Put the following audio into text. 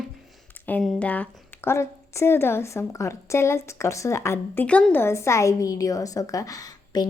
എന്താ കുറച്ച് ദിവസം, കുറച്ചല്ല കുറച്ച് അധികം ദിവസമായി വീഡിയോസൊക്കെ. പിന്നെ.